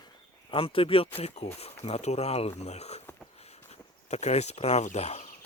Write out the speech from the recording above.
Antybiotyków naturalnych. Taka jest prawda.